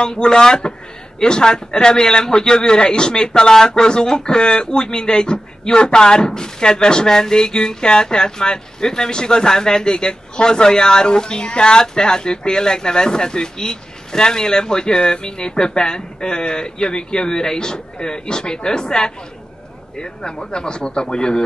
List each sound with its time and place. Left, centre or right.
0.0 s a man's voice: centre